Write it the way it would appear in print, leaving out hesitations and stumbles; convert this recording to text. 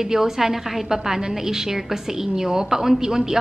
Video. Sana kahit papano na i-share ko sa inyo. Paunti-unti.